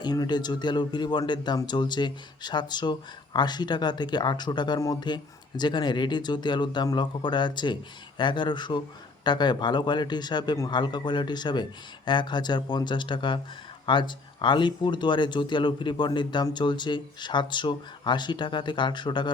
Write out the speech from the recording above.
ইউনিটের জ্যোতি আলুর ফ্রি বন্ডের দাম চলছে 780 টাকা থেকে 800 টাকার মধ্যে, যেখানে রেডি জ্যোতি আলুর দাম লক্ষ্য করা যাচ্ছে 1100 টাকায় ভালো কোয়ালিটি হিসাবে এবং হালকা কোয়ালিটি হিসাবে 1050 টাকা। আজ আলিপুরদুয়ারে জ্যোতি আলুর ফ্রি বন্ডের দাম চলছে 780 টাকা থেকে 800 টাকার।